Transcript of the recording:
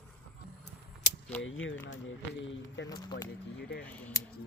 Ces ywg no ces thiaj li caij ntuj qhuav ces tsis ywg dej no ces nws tsis.